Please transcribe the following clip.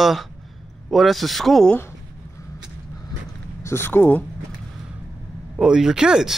Well, that's a school. It's a school. Well, your kids.